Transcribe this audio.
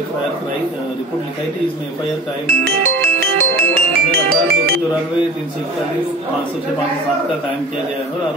FIR कराई, report लिखाई थी, इसमें FIR कायम हुई है। इसमें अपराध 294, 341, 506, 507 का कायम किया गया है और।